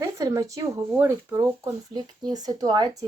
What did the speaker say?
Рицарь мечів говорить про конфліктні ситуації.